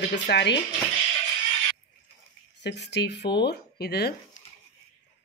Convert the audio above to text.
இருக்குது சாரி. 64 இது.